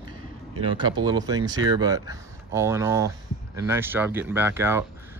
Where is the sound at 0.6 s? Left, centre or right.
Centre.